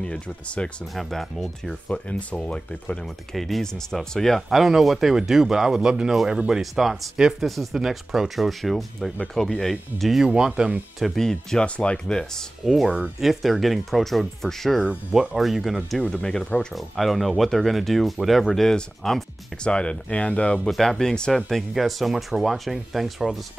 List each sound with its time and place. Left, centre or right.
0.0 s speech: centre
0.9 s speech: centre
1.9 s speech: centre
3.3 s speech: centre
11.0 s speech: centre
12.6 s speech: centre
16.0 s speech: centre
16.7 s speech: centre